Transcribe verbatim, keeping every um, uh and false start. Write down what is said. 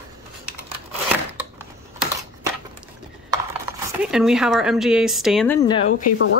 Okay, and we have our M G A Stay in the Know paperwork.